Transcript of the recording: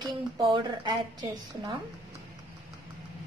Baking powder add చేస్తున్నాం.